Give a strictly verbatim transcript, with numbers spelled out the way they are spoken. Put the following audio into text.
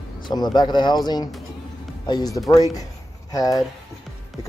So on the back of the housing, I use the brake pad.